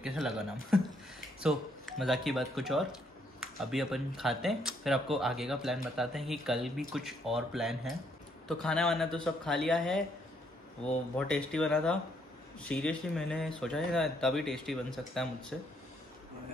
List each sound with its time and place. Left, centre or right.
0.0 s speech: centre
11.1 s speech: centre